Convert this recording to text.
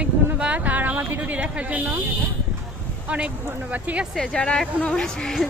ধন্যবাদ, আর আমার ভিডিওটি দেখার জন্য অনেক ধন্যবাদ। ঠিক আছে, যারা এখনো আমার চ্যানেল।